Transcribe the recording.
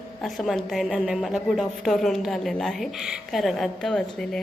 असं म्हणता येणार नाही मला, गुड आफ्टरनून झालेलं आहे, कारण आत्ता वाजलेले.